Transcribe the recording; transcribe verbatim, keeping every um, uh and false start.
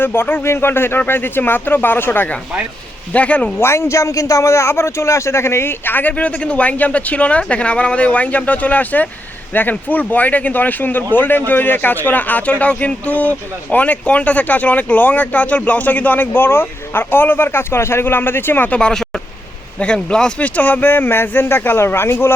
Bottle green contrast, এটার price দিচ্ছি মাত্র বারোশো টাকা। দেখেন, ওয়াইন জাম কিন্তু আমাদের আবারও চলে আসছে। দেখেন, এই আগের ভিডিওতে কিন্তু ওয়াইন জামটা ছিল না। দেখেন, আবার আমাদের ওয়াইন জামটাও চলে আসছে। দেখেন, ফুল বডিটা কিন্তু অনেক সুন্দর গোল্ডেন জরি দিয়ে কাজ করা। আঁচলটাও কিন্তু অনেক কন্ট্রাস্ট একটা আঁচল, অনেক লং একটা আঁচল। ব্লাউজটা কিন্তু অনেক বড় আর অল ওভার কাজ করা। শাড়িগুলো আমরা দিচ্ছি মাত্র বারোশো। দেখেন, ব্লাউজ পিসটা হবে ম্যাজেন্টা কালার, রানীগোলা।